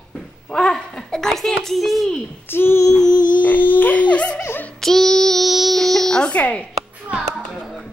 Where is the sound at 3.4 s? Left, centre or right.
Left.